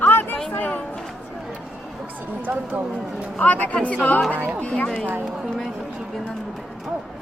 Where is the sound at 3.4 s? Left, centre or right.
Left.